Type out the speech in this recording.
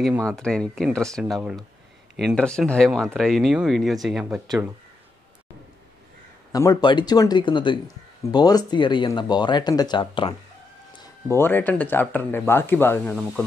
മാത്രമേ എനിക്ക് ഇൻട്രസ്റ്റ് ഉണ്ടാവുള്ളൂ. ഇൻട്രസ്റ്റ് ഉണ്ടായാൽ മാത്രമേ ഇനിയും വീഡിയോ ചെയ്യാൻ പറ്റുള്ളൂ. നമ്മൾ പഠിച്ചുകൊണ്ടിരിക്കുന്നത് ബോർസ് തിയറി എന്ന ബോറേട്ടന്റെ ചാപ്റ്ററാണ്. ബോറേട്ടന്റെ ചാപ്റ്ററിന്റെ ബാക്കി ഭാഗങ്ങൾ നമുക്കൊന്ന്